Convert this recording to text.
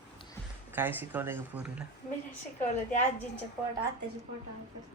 काय शिकवलंय ग पोरीला? मी नाही शिकवलं, ते आजींच्या पोट, आत्याच्या पोटावर.